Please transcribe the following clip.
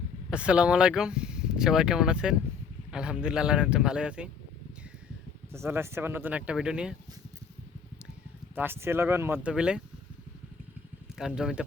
আসসালামু আলাইকুম, সবাই কেমন আছেন? আলহামদুলিল্লাহ, আল্লাহর রহমতে ভালোই আছি। তো চলে আসছে আবার নতুন একটা ভিডিও নিয়ে। তো আসছি লগন মধ্যবিলে, কারণ জমিতে।